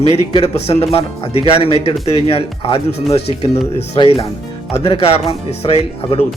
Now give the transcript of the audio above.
അമേരിക്കയുടെ പ്രസിഡന്റുമാർ അധികാരം ഏറ്റെടുത്തു കഴിഞ്ഞാൽ ആദ്യം സന്ദർശിക്കുന്നത് ഇസ്രായേലാണ്. അതിന് കാരണം ഇസ്രായേൽ അവരുടെ